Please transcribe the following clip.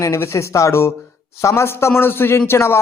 నివసిస్తాడు. సమస్తమును సృజించిన.